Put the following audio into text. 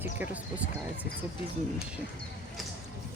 Тільки розпускається, це пізніше.